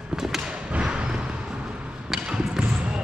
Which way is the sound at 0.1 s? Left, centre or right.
Centre.